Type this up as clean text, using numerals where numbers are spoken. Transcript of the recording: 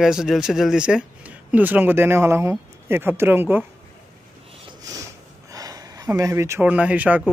Guys जल्द से जल्दी से दूसरों को देने वाला हूँ, एक हफ्ते को हमें अभी छोड़ना है शाकू।